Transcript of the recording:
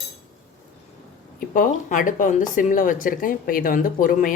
இப்போது அடுப்பை வந்து சிம்மில் வச்சுருக்கேன். இப்போ இதை வந்து பொறுமையாக